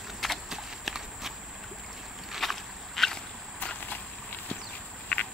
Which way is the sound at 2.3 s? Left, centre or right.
Centre.